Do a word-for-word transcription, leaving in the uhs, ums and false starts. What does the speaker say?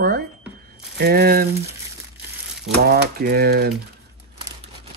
Right? And lock in.